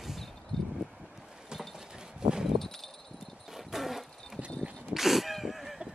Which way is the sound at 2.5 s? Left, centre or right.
Centre.